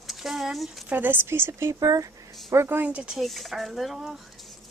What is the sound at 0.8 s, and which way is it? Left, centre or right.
Speech, right.